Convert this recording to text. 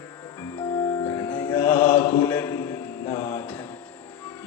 പ്രണയാകുലൻ നാഥൻ.